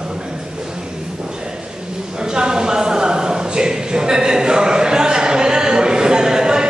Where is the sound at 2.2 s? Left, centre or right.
Centre.